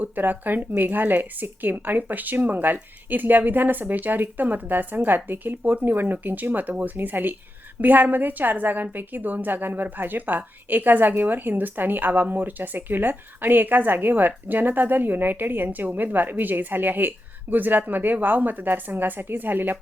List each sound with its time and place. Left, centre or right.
0.0 s a woman's voice: right